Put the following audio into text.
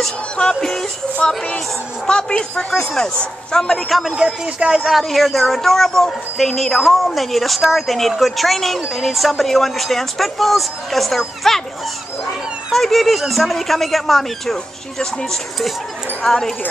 Puppies, puppies, puppies for Christmas. Somebody come and get these guys out of here. They're adorable. They need a home. They need a start. They need good training. They need somebody who understands pit bulls because they're fabulous. Bye, babies. And somebody come and get mommy, too. She just needs to be out of here.